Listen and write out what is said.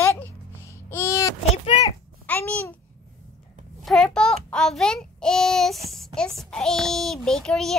And purple oven is a bakery.